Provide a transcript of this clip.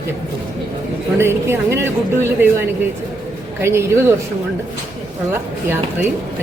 അതുകൊണ്ട് എനിക്ക് അങ്ങനെ ഒരു ഗുഡ് വില്ല് ദൈവം അനുഗ്രഹിച്ച് കഴിഞ്ഞ 20 വർഷം കൊണ്ട് ഉള്ള യാത്രയിൽ.